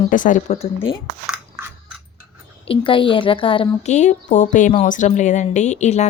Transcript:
ఉంటే సరిపోతుంది. ఇంకా ఈ ఎర్రకారంకి పోపు ఏం అవసరం లేదండి. ఇలా.